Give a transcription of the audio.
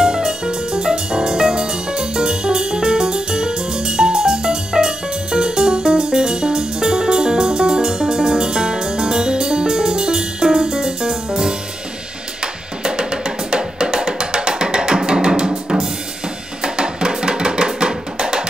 (no speech)